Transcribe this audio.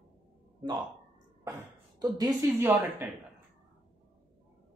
Now, so this is your rectangle.